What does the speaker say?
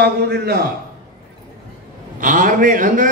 ಆಗುವುದಿಲ್ಲ. ಆರನೇ ಅಂದ್ರೆ.